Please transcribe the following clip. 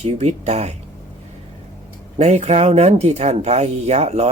ชีวิตได้ ในคราวนั้นที่ท่านพาหิยะลอย